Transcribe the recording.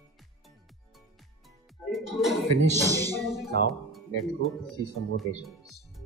Finish. Now let's go see some more nations.